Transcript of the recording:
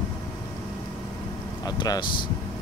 Atras.